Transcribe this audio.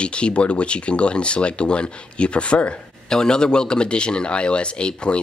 Keyboard, which you can go ahead and select the one you prefer. Now, another welcome addition in iOS 8.